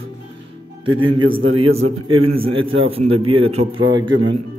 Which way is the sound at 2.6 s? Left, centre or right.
Right.